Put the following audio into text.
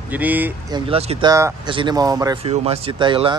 Jadi yang jelas kita kesini mau mereview Masjid Thailand.